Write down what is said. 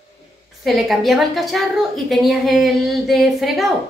Se le cambiaba el cacharro y tenías el de fregado.